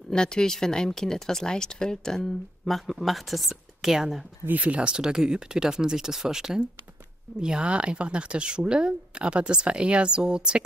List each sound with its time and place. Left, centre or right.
0.1 s speech: centre
4.5 s speech: right
4.9 s speech: centre